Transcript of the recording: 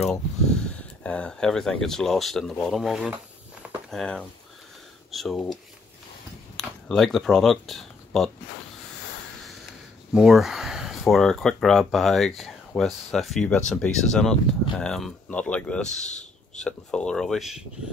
Everything gets lost in the bottom of them. So I like the product, but more for a quick grab bag with a few bits and pieces in it, not like this, sitting full of rubbish.